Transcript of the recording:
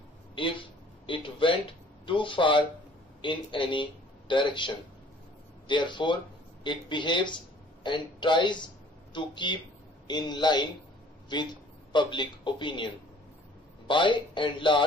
If it went too far in any direction. Therefore, it behaves and tries to keep in line with public opinion. By and large.